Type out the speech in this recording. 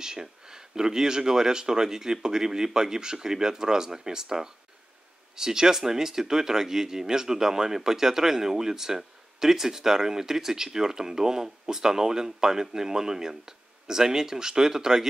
Другие же говорят, что родители погребли погибших ребят в разных местах. Сейчас на месте той трагедии между домами по Театральной улице, 32-м и 34-м домом установлен памятный монумент. Заметим, что эта трагедия